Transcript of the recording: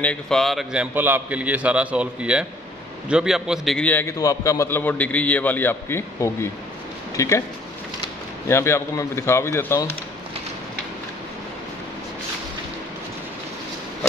एक for example आपके लिए सारा सॉल्व किया है। जो भी आपको डिग्री आएगी तो आपका मतलब वो डिग्री ये वाली आपकी होगी, ठीक है। यहाँ पे आपको मैं दिखा भी देता हूँ।